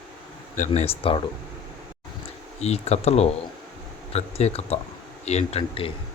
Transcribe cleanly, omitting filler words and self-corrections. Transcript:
నిర్ణయిస్తాడు. ఈ కథలో ప్రత్యేకత ఏంటంటే.